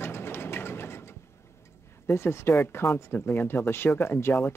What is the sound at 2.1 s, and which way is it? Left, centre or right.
Speech, left.